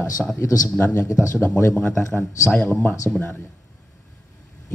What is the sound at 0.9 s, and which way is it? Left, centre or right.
A man's voice, left.